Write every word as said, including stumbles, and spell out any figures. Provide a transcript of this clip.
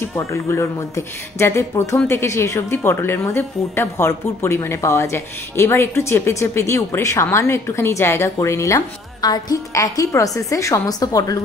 পটলগুলোর মধ্যে, যাতে প্রথম থেকে শেষ অবধি পটলের মধ্যে পুরটা ভরপুর পরিমাণে পাওয়া যায়। এবার একটু চেপে চেপে দিয়ে উপরে সামান্য একটুখানি জায়গা করে নিলাম। আর ঠিক একই প্রসেসে সমস্ত পটলগুলো।